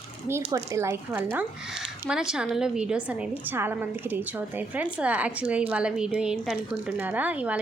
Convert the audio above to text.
మీరు కొట్టే లైక్ వల్ల మన ఛానల్లో వీడియోస్ అనేది చాలామందికి రీచ్ అవుతాయి ఫ్రెండ్స్. యాక్చువల్గా ఇవాళ వీడియో ఏంటనుకుంటున్నారా? ఇవాళ